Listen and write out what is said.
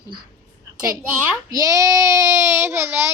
เสร็จแล้ว เย้ เสร็จแล้ว